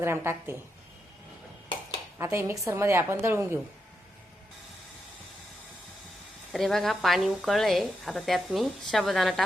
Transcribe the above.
Gram टाकते. आता हे मिक्सरमध्ये आपण दळून घेऊ. अरे बघा, पाणी उकळलं आहे. आता त्यात मी साबुदाणा टाक.